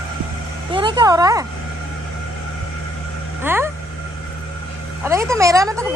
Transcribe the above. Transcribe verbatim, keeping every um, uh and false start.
तेरे क्या हो रहा है? हैं? अरे ये तो मेरा, मैं तो।